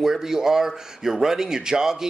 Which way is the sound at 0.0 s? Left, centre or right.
Centre.